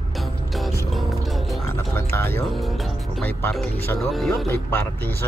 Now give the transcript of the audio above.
So, hanap lang tayo. Kung may parking sa loob. Yun, may parking sa